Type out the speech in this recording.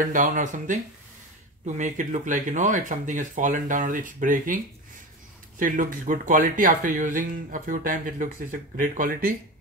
Down or something to make it look like, you know, if something has fallen down or it's breaking. So it looks good quality. After using a few times, it looks it's a great quality.